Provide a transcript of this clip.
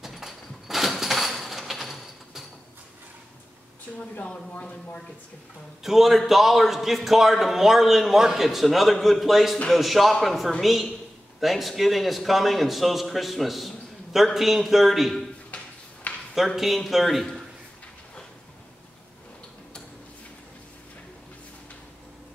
$200 Marlin Markets gift card. $200 gift card to Marlin Markets, another good place to go shopping for meat. Thanksgiving is coming and so's Christmas. 1330. 1330.